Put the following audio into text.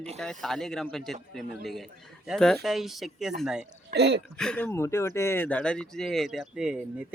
म्हणजे काय साले ग्रामपंचायत प्रीमियर लीग आहे, त्यात काही शक्यच नाही. ते मोठे मोठे धडाडीचे ते आपले नेते.